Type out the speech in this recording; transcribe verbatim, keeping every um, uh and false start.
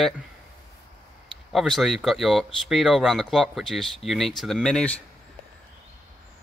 Obviously you've got your speedo around the clock, which is unique to the Minis.